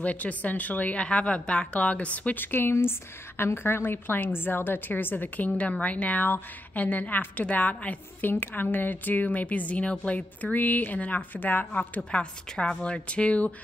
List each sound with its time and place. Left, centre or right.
0.0 s a woman's voice: left
2.4 s a woman's voice: left
12.0 s a woman's voice: left